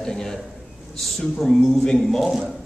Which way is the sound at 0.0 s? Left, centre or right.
Centre.